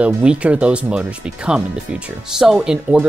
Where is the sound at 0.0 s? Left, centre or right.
Right.